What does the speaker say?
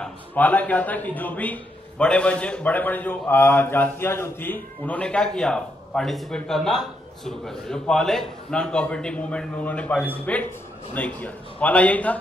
पहला क्या था कि जो भी बड़े बड़े जो जातियां जो थी उन्होंने क्या किया, पार्टिसिपेट करना शुरू कर दिया। जो पहले non cooperative movement में उन्होंने पार्टिसिपेट नहीं किया, पहला यही था।